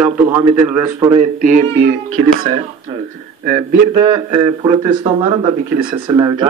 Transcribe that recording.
Abdülhamid'in restore ettiği bir kilise. Evet. Bir de Protestanların da bir kilisesi mevcut.